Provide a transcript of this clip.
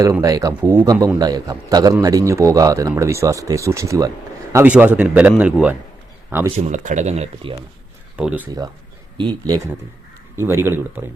ഉണ്ടായേക്കാം, ഭൂകമ്പമുണ്ടായേക്കാം. തകർന്നടിഞ്ഞു പോകാതെ നമ്മുടെ വിശ്വാസത്തെ സൂക്ഷിക്കുവാൻ, ആ വിശ്വാസത്തിന് ബലം നൽകുവാൻ ആവശ്യമുള്ള ഘടകങ്ങളെപ്പറ്റിയാണ് പൗലോസ് ശ്ലീഹ ഈ ലേഖനത്തിൽ ഈ വരികളിലൂടെ പറയുന്നത്.